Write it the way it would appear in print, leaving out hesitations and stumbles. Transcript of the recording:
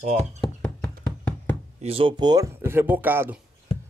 Ó. Isopor rebocado.